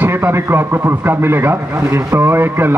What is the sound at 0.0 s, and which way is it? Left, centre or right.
A man's voice, right.